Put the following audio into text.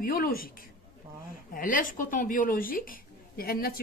Biologique. علاش coton biologique؟ لأن.